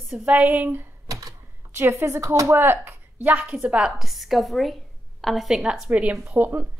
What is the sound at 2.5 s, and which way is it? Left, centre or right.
Speech, right.